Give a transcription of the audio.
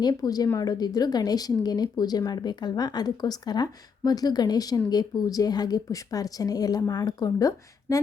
ಪೂಜೆ ಮಾಡೋದಿದ್ದರೂ ಗಣೇಶನಿಗೇ ಪೂಜೆ ಮಾಡಬೇಕಲ್ವ, ಅದಕ್ಕೋಸ್ಕರ ಮೊದಲು ಗಣೇಶನಿಗೆ ಪೂಜೆ ಹಾಗೆ ಪುಷ್ಪಾರ್ಚನೆ ಎಲ್ಲ ಮಾಡಿಕೊಂಡು.